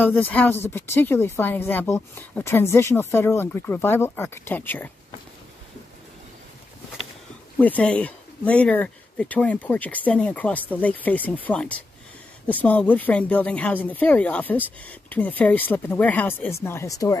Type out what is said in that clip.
So this house is a particularly fine example of transitional Federal and Greek Revival architecture, with a later Victorian porch extending across the lake-facing front. The small wood frame building housing the ferry office between the ferry slip and the warehouse is not historic.